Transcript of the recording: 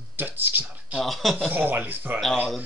Dödsknark. Farligt för dig. Ja.